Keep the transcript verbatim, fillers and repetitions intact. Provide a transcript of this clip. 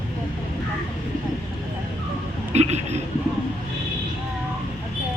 ಮತ್ತೆ.